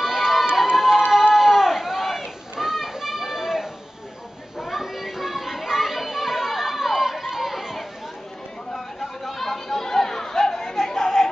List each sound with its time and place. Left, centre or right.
0.0 s run: centre
1.3 s a sound: centre
4.6 s children playing: centre
8.7 s chatter: centre